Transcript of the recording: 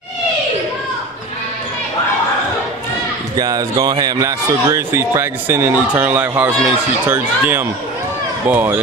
These guys going ham. Knoxville Grizzlies practicing in the Eternal Life Harvest Ministry Church gym. Boy,